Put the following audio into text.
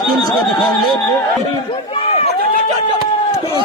Kings को दिखाएंगे।